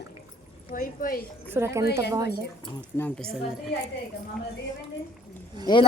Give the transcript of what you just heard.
చూడక ఎంత బాగుందో. అనిపిస్తుంది.